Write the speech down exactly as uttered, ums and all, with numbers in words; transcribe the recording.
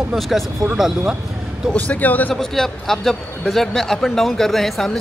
मैं उसका फ़ोटो डाल दूँगा। तो उससे क्या होता है, सपोज़ कि आप आप जब डेजर्ट में up and down कर रहे हैं, सामने।